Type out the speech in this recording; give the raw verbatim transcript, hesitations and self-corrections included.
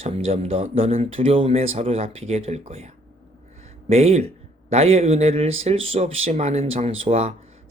점점 더 너는 두려움에 사로잡히게 될 거야. 매일 나의 은혜를 셀 수 없이 많은 장소와